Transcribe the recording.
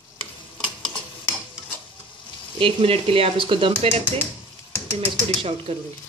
1 minute के लिए आप इसको दम पे रख दें, फिर मैं इसको डिश आउट करूँगी।